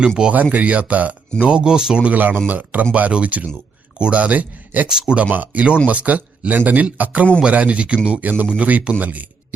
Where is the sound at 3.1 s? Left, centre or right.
Right.